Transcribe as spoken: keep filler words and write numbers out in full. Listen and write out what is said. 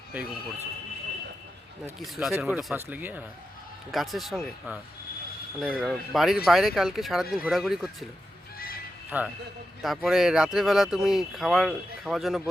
এইরকম করছে। না কি সুইসাইড করেছে? গাছের মধ্যে ফাঁস লেগে, হ্যাঁ। গাছের সঙ্গে? হ্যাঁ। মানে আহ, বাড়ির বাইরে কালকে সারাদিন ঘোরাঘুরি করছিল? হ্যাঁ। তারপরে রাত্রেবেলা তুমি খাবার খাওয়ার জন্য।